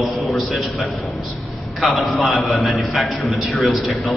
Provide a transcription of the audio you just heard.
Four research platforms: carbon fibre manufacture and materials technology.